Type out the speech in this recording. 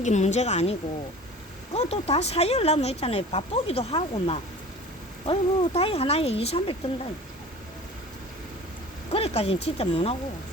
게 문제가 아니고 그것도 다 사열라면 있잖아요. 바쁘기도 하고 막 어이구 다이 하나에 2, 300 든다. 그래까지는 진짜 못하고.